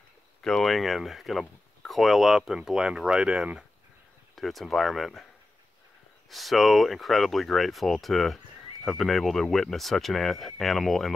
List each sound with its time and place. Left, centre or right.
0.4 s speech: centre
4.4 s speech: centre
6.3 s speech: centre